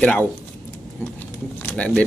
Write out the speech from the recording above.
Cái đầu để.